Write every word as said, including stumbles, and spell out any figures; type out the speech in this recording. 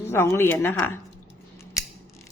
สองเหรียญนะคะ